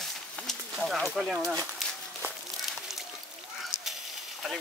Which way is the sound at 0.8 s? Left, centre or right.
Centre.